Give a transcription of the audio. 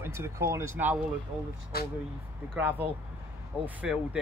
Into the corners now, all the gravel, all filled.